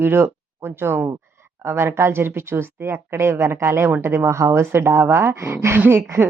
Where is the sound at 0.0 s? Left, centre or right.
Right.